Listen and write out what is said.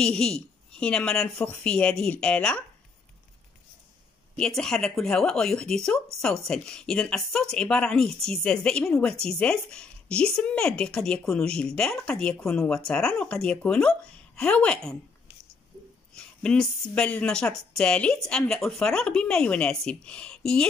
حينما ننفخ في هذه الآلة يتحرك الهواء ويحدث صوتا. إذا الصوت عبارة عن اهتزاز، دائما هو اهتزاز جسم مادي، قد يكون جلدا، قد يكون وترا، وقد يكون هواء. بالنسبة للنشاط الثالث، أملأ الفراغ بما يناسب.